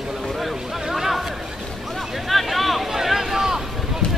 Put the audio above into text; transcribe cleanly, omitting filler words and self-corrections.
Colaborar.